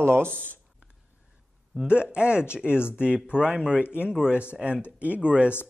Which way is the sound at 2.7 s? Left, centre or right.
Left.